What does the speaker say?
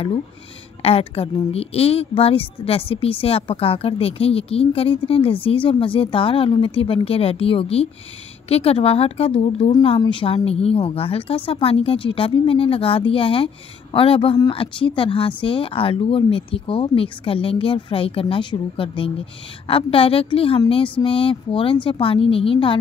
आलू ऐड कर दूँगी। एक बार इस रेसिपी से आप पका कर देखें, यकीन करें इतने लजीज और मज़ेदार आलू मेथी बन के रेडी होगी कि कड़वाहट का दूर दूर नाम निशान नहीं होगा। हल्का सा पानी का छींटा भी मैंने लगा दिया है और अब हम अच्छी तरह से आलू और मेथी को मिक्स कर लेंगे और फ्राई करना शुरू कर देंगे। अब डायरेक्टली हमने इसमें फ़ौरन से पानी नहीं डालना।